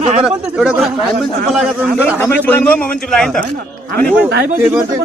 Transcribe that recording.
एउटा कुरा हामी पनि चुप लागेका छौँ सर, हाम्रो म पनि चुप लागेँ नि त। त्यही भएर।